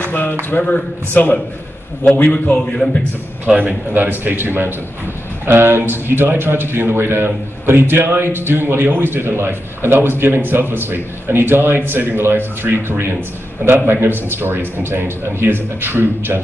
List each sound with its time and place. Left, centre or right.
0.0 s a sound: left
0.5 s speech: left
1.1 s a man's voice: left
3.5 s a man's voice: right